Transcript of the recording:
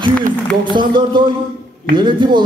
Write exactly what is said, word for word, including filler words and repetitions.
iki yüz doksan dört oy, yönetim olarak.